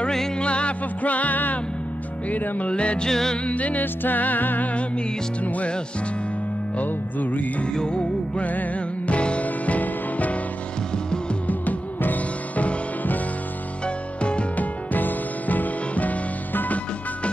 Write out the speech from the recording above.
Life of crime made him a legend in his time, east and west of the Rio Grande.